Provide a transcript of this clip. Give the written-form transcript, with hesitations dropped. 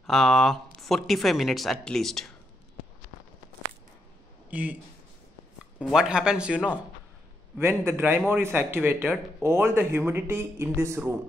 45 minutes at least. What happens, you know, when the dry mode is activated, all the humidity in this room,